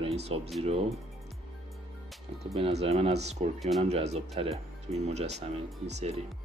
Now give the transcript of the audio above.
این Sub-Zero. حتی به نظر من از Scorpion هم جذاب تره تو این مجسمه این سری.